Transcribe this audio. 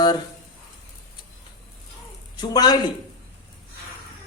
શું બનાવેલી?